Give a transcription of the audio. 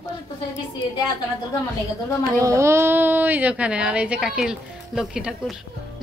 ওই যে ওখানে, আর এই যে কাকির লক্ষ্মী ঠাকুর।